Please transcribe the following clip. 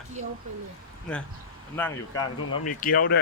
เกี๊ยวไปเลย เนี่ยนั่งอยู่กลางทุ่งแล้วมีเกี๊ยวด้วย